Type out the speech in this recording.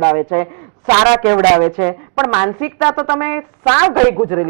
છે, સારા કેવડાવે છે, પણ માનસિકતા તો તમે સાવ ગઈ ગુજરેલી.